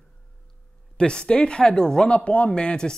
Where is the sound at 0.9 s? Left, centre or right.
Left.